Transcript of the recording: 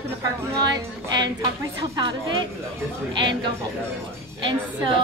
In the parking lot and talk myself out of it and go home. And so.